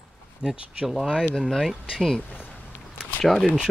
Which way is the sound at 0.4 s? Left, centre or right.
Centre.